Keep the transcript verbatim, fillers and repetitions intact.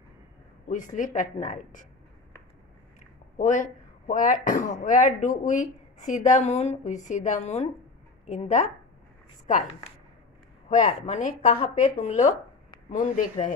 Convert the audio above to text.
We sleep at night. Where where do we see the moon? We see the moon in the sky. Where माने कहाँ पे तुम लोग moon देख रहे।